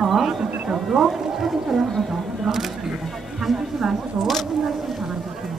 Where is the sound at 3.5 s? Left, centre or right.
Centre.